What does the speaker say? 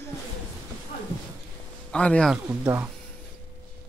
Are arcuri, da.